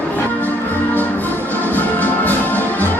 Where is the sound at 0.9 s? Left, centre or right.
Left.